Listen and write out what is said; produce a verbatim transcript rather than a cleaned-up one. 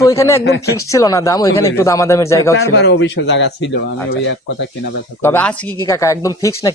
ওইখানে একদম ফিক্স ছিল না দাম, ওইখানে একটু দামাদামের জায়গাও ছিল। তারপর অবশ্য জায়গা ছিল, আমি ওই এক কথা কেনা বেচা। তবে আজকে কি কাকা একদম ফিক্স না?